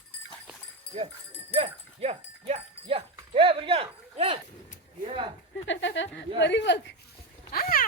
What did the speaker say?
ये ये ये ये ये ए भुरग्या, ये ये. बरी बघ.